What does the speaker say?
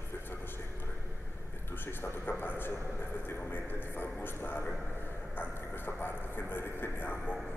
Affeziona sempre e tu sei stato capace effettivamente di far gustare anche questa parte che noi riteniamo.